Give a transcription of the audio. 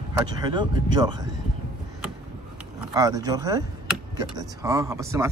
حكي حلو، تجرها عادة، جرها قعدت. ها بس سمعت.